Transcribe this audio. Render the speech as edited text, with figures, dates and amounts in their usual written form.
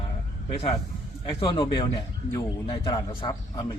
บริษัท Akzo Nobel เนี่ยอยู่ในตลาดหลักทรัพย์อเมริ